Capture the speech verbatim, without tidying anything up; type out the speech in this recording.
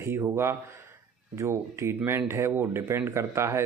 ही होगा। जो ट्रीटमेंट है वो डिपेंड करता है।